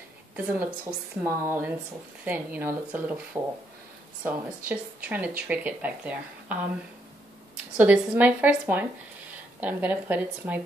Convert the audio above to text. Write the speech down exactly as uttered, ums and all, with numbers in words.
It doesn't look so small and so thin, you know, it looks a little full. So it's just trying to trick it back there. Um, so this is my first one that I'm gonna put. It's my